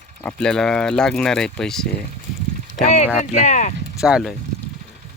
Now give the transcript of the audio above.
आपल्याला लागणार आहे पैसे, त्यामुळे आपलं चालू आहे.